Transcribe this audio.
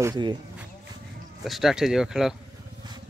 ତ ଷ୍ଟାର୍ଟ ହେଇଯିବ ଖେଳ।